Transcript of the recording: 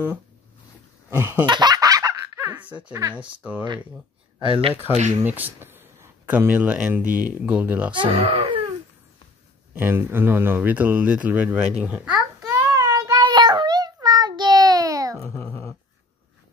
That's such a nice story. I like how you mixed Camilla and the Goldilocks and no, Little Red Riding Hood. Okay, I got a read for you.